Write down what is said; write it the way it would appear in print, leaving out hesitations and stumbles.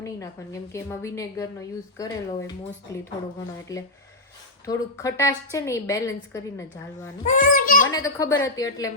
નહીં નાખવાનું, કેમ કે એમાં વિનેગરનો યુઝ કરેલો હોય મોસ્ટલી થોડો ઘણો, એટલે થોડુંક ખટાશ છે ને એ બેલેન્સ કરીને જ હાલવાનું. મને તો ખબર હતી એટલે.